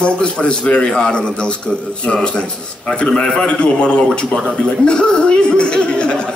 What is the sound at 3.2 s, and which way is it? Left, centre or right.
A man's voice, left.